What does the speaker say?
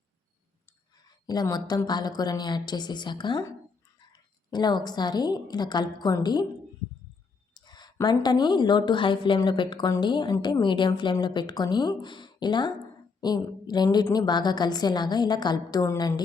ఇలా మొత్తం పాలకూరని యాడ్ చేసేసాక ఇలా ఒకసారి ఇలా కలుపుకోండి. మంటని లో టు హై ఫ్లేమ్లో పెట్టుకోండి, అంటే మీడియం ఫ్లేమ్లో పెట్టుకొని ఇలా ఈ రెండింటిని బాగా కలిసేలాగా ఇలా కలుపుతూ ఉండండి.